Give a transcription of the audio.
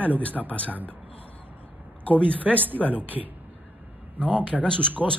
De lo que está pasando. ¿COVID Festival o qué? No, que hagan sus cosas.